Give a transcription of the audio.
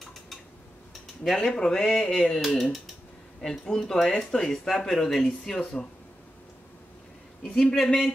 Ya le probé el punto a esto y está pero delicioso. Y simplemente